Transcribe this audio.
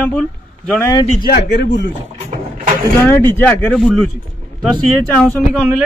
Example, ଜଣେ DJ ଆଗରେ ବୁଲୁଛି, ଯଦି ଜଣେ ଡିଜେ ଆଗରେ ବୁଲୁଛି, ତ ସିଏ ଚାହୁଁଛନ୍ତି କଣ?